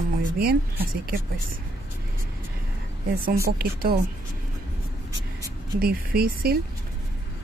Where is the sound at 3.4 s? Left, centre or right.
Right.